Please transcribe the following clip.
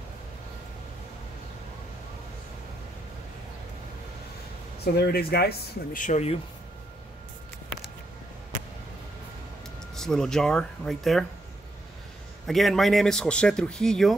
So there it is, guys. Let me show you this little jar right there. Again, my name is Jose Trujillo.